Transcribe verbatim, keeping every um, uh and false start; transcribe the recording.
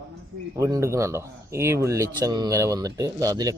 വിണ്ടിക്കണുണ്ടോ? ഈ വിള്ളിച്ചങ്ങനെ വന്നിട്ട് അതിലെ.